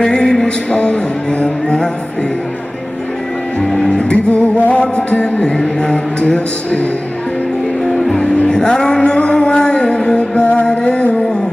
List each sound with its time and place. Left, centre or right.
0.0 s music: centre
3.6 s music: centre
3.9 s music: left
8.1 s music: centre